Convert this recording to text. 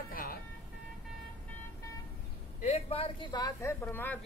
था। एक बार की बात है, ब्रह्मा।